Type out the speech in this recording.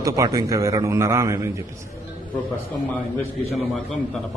తో పాటు ఇంకా వేరే ఉన్నారా ఆమె అని చెప్పేసి? ఇప్పుడు ప్రస్తుతం మా ఇన్వెస్టిగేషన్లో మాత్రం తన.